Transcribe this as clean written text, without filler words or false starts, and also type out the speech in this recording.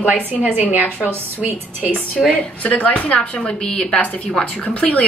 Glycine has a natural sweet taste to it. So the glycine option would be best if you want to completely